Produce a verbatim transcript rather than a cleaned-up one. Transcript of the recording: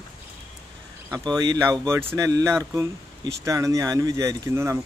അപ്പോൾ ഈ ലവ് ബേർഡ്സിനെ എല്ലാവർക്കും ഇഷ്ടമാണെന്ന് ഞാനും വിചാരിക്കുന്നു. നമുക്ക്.